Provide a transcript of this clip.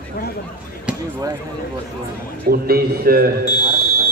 19।